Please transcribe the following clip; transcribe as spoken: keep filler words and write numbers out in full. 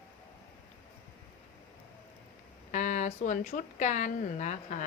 อ่าส่วนชุดกันนะคะ